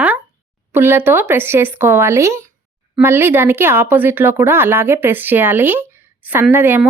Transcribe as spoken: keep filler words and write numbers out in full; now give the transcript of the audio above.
పుల్లతో press చేసుకోవాలి. మళ్ళీ దానికి ఆపోజిట్లో కూడా అలాగే ప్రెస్ చేయాలి. సన్నదేమో.